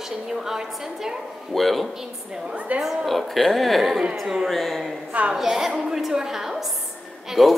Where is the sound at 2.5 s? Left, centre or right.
Right.